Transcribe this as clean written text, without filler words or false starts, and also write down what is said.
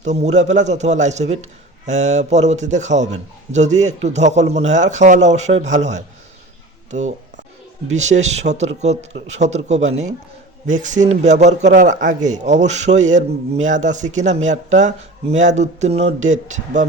তো মুরা প্লাস অথবা লাইসোভিট পরবর্তীতে খাওয়াবেন যদি একটু ধকল মনে হয়, আর খাওয়ালে অবশ্যই ভালো হয়। তো বিশেষ সতর্কবাণী, ভ্যাকসিন ব্যবহার করার আগে অবশ্যই এর মেয়াদ আছে কিনা, মেয়াদ উত্তীর্ণ ডেট বা